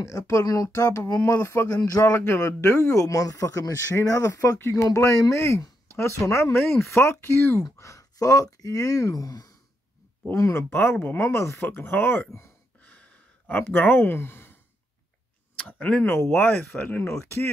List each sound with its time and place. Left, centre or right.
0.0 s speech: left
2.6 s speech: left
4.6 s speech: left
4.9 s speech: left
7.7 s speech: left
10.3 s speech: left
12.8 s a sound: left
13.6 s speech: left
15.5 s clicking: centre
16.0 s speech: left